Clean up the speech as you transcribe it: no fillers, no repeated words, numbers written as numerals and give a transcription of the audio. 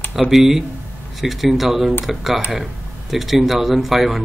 अभी 16,000 तक का है, 16,500।